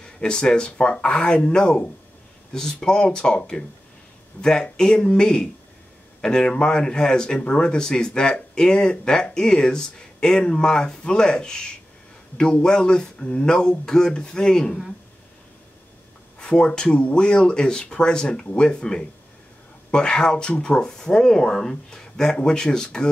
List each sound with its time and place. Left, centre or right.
0.0 s speech: centre
16.3 s speech: centre